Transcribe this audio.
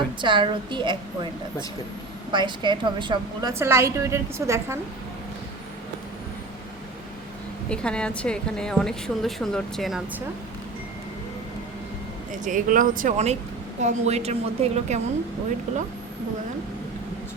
4 রতি 1 পয়েন্ট আছে, 22 ক্যারেট হবে সবগুলো। আচ্ছা, লাইট ওয়েটের কিছু দেখান। এখানে আছে, এখানে অনেক সুন্দর সুন্দর চেন আছে। এই যে এগুলো হচ্ছে অনেক কম ওয়েটের মধ্যে। এগুলো কেমন ওয়েটগুলো বলে দেন।